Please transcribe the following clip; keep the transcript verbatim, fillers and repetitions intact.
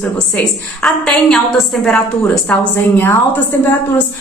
Pra vocês, até em altas temperaturas, tá? Usei em altas temperaturas.